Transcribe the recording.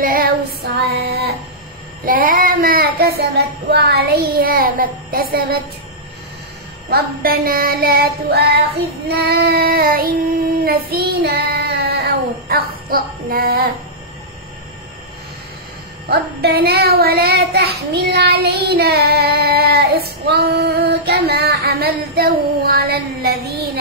وسعها، لها ما كسبت وعليها ما اكتسبت. ربنا لا تؤاخذنا إن نسينا أو أخطأنا. ربنا ولا تحمل علينا إصرا كما حملته على الذين.